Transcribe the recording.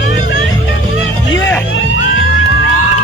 Є!